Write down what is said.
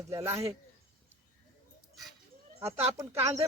भाजलेला आहे. आता आपण कांदे.